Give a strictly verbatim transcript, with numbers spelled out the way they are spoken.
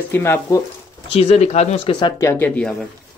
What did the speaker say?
इसकी मैं आपको चीज़ें दिखा दूं, इसके साथ क्या क्या दिया हुआ है।